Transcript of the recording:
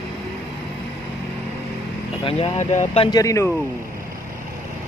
Belakangnya ada Panjerino.